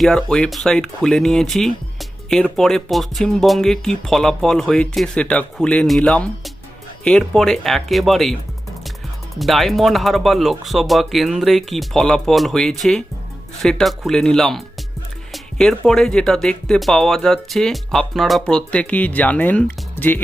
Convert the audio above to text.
ইন্ডিয়ার ওয়েবসাইট খুলে নিয়েছি। এরপরে পশ্চিমবঙ্গে কি ফলাফল হয়েছে সেটা খুলে নিলাম। এরপরে একেবারে ডায়মন্ড হারবার লোকসভা কেন্দ্রে কি ফলাফল হয়েছে সেটা খুলে নিলাম। এরপরে যেটা দেখতে পাওয়া যাচ্ছে, আপনারা প্রত্যেকেই জানেন যে।